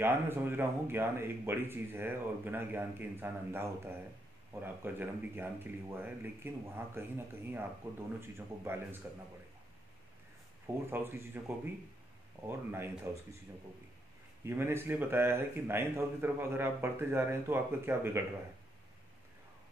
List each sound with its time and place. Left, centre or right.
0.0 s speech: centre
10.9 s speech: centre
14.4 s speech: centre